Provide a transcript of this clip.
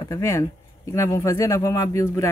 Tá vendo? O que nós vamos fazer? Nós vamos abrir os buracos.